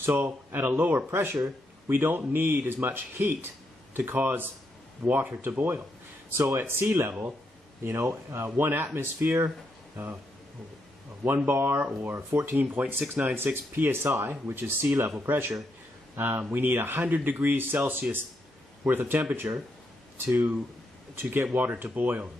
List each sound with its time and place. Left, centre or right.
0.1 s speech: right
6.3 s speech: right
11.4 s speech: right
12.5 s speech: right